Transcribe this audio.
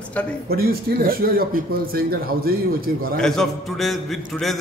Study. But you still assure your people saying that houses वयचे घरां. As of today, with today's.